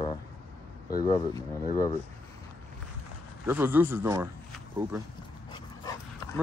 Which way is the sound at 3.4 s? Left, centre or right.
Centre.